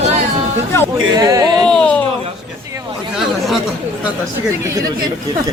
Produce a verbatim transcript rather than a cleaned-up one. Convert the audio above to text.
오. 살았다, 살았다. 시계 이렇게 이렇게 이렇게.